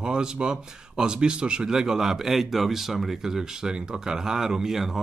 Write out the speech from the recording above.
Harcba. Az biztos, hogy legalább egy, de a visszaemlékezők szerint akár három ilyen.